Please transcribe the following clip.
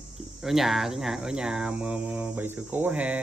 Ở nhà chẳng hạn, ở nhà mà bị sự cố hay.